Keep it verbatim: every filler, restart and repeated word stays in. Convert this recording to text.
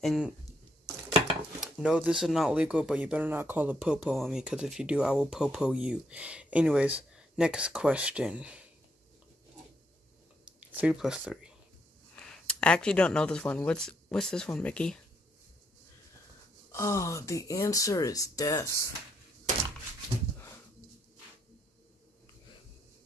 And no, this is not legal, but you better not call the popo on me, because if you do, I will popo you. Anyways, next question. Three plus three. I actually don't know this one. What's what's this one, Mickey? Oh, the answer is death.